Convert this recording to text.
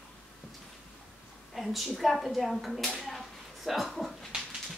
And she's got the down command now, so.